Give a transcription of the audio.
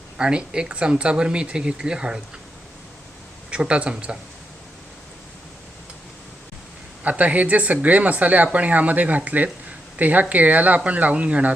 आणि एक चमचाभर मी इथे घेतली हळद, छोटा चमचा. आता हे जे सगळे मसाले आपण ह्यामध्ये घातलेत ते ह्या केळ्याला आपण लावून घेणार.